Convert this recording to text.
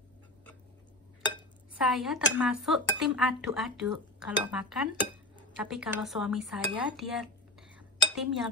Saya termasuk tim aduk-aduk kalau makan, tapi kalau suami saya dia tim yang